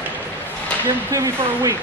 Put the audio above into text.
Give them to me for a week.